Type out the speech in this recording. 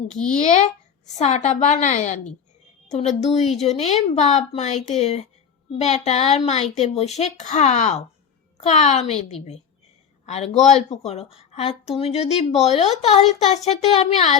গিয়ে চাটা বানায় আনি। তোমরা দুইজনে বাপ মাইতে বেটার মাইতে বসে খাও, কামে দিবে, আর গল্প করো। আর তুমি যদি বলো তাহলে তার সাথে আমি।